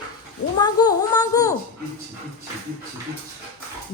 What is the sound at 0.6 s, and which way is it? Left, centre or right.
Speech, centre.